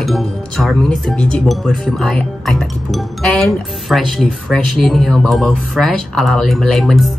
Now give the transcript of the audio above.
Ini Charming ni sebiji bau perfume I, I tak tipu. And Freshly. Freshly ni memang bau-bau fresh, ala-ala lemon-lemon.